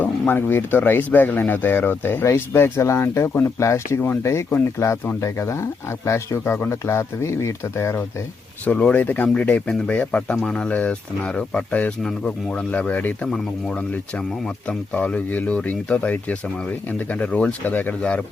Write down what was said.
మనకి వీటితో రైస్ బ్యాగులు అనేవి తయారవుతాయి. రైస్ బ్యాగ్స్ ఎలా అంటే కొన్ని ప్లాస్టిక్ ఉంటాయి, కొన్ని క్లాత్ ఉంటాయి కదా. ఆ ప్లాస్టిక్ కాకుండా క్లాత్వి వీటితో తయారవుతాయి. సో లోడ్ అయితే కంప్లీట్ అయిపోయింది భయ్య. పట్టా మానాలు వేస్తున్నారు. పట్టా వేసినందుకు ఒక 350 అడిగితే మనం ఒక 300 ఇచ్చాము. మొత్తం తాలు గీలు రింగ్తో టైట్ చేసాము అవి, ఎందుకంటే రోల్స్ కదా, ఎక్కడ జారిపో.